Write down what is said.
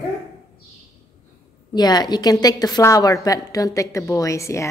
Yeah, you can take the flower, but don't take the boys, yeah.